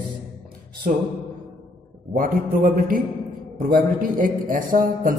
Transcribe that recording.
So what is probability? Probability एक ऐसा